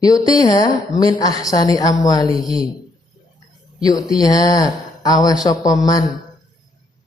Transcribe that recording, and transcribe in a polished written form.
Yu'tiha min ahsani amwalihi. Yu'tiha aweh sapa man.